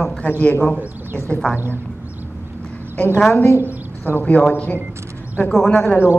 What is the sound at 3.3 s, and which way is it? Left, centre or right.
Speech, left.